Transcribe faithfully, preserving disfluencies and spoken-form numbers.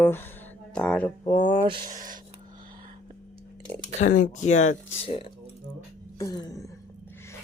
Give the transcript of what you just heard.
তারপর এখানে কি আছে?